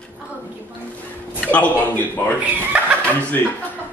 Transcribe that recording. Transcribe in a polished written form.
I hope you get burned. I hope I don't get burned. Let me see.